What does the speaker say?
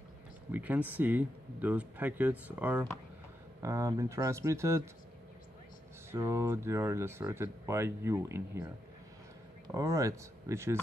We can see those packets are been transmitted, so they are illustrated by U in here. Alright, which is